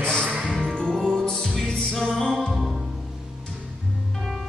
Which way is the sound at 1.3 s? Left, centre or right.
Centre.